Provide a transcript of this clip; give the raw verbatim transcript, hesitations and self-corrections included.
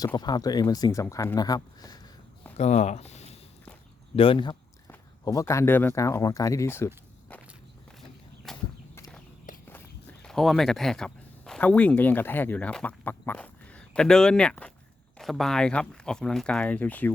สุขภาพตัวเองเป็นสิ่งสำคัญนะครับ ก็ เดินครับ ผมว่าการเดินเป็นการออกกำลังกายที่ดีที่สุด เพราะว่าไม่กระแทกครับ ถ้าวิ่งก็ยังกระแทกอยู่นะครับ ปักปักปักแต่เดินเนี่ย สบายครับ ออกกำลังกายชิวๆ